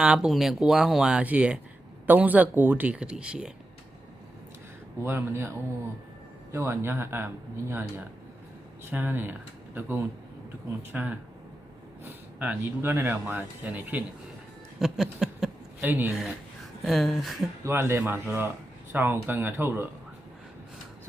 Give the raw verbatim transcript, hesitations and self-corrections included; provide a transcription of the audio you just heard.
အားပူနေကိုကဟိုဟာရှိရယ်သုံးဆယ့်ကိုးဒီဂရီရှိရယ် ကိုကမနေ့ကအိုးကျောက်ကညအဲညညညချမ်းနေရတကုံတကုံချမ်းအဲ့ညီတူတာနဲ့တော့မှရန်နေဖြစ်နေတယ်အဲ့နေနဲ့ အင်း သူကလဲမှာဆိုတော့စောင်းကန်ကန်ထုတ်တော့။